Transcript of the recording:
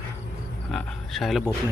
ใช้ระบบ